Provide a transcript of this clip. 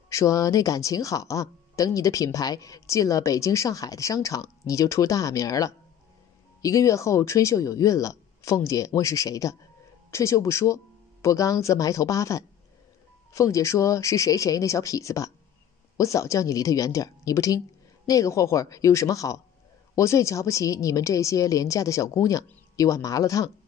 说那感情好啊，等你的品牌进了北京、上海的商场，你就出大名了。一个月后，春秀有孕了，凤姐问是谁的，春秀不说，伯刚则埋头扒饭。凤姐说是谁谁那小痞子吧，我早叫你离他远点，你不听。那个混混有什么好？我最瞧不起你们这些廉价的小姑娘，一碗麻辣烫。